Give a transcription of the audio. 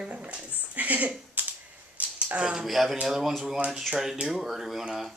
Memorize. Okay, do we have any other ones we wanted to try to do, or do we want to?